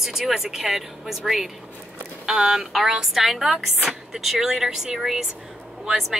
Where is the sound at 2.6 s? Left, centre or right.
Centre.